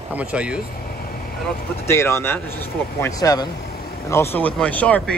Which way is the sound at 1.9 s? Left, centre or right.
Centre.